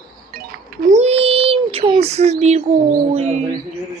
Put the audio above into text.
Uy, imkansız bir gol.